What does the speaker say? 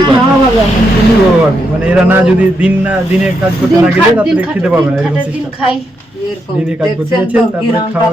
প্রচুর অভাবী, মানে এরা না যদি দিন না দিনে কাজ করতে না গেলে রাত্রে খেতে পাবে না, এরকম সিস্টেম। খাই। দিনে কাজ করতে যাচ্ছে, তারপরে খাওয়া।